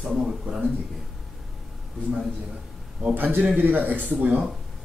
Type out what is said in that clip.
써먹을 거라는 얘기예요. 무슨 말인지 제가. 반지름 길이가 x고요.